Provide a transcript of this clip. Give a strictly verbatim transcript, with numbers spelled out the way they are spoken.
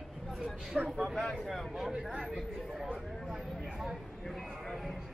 My back now,